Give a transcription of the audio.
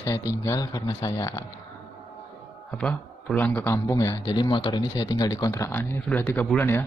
Saya tinggal karena saya pulang ke kampung ya. Jadi motor ini saya tinggal di kontrakan ini sudah 3 bulan ya.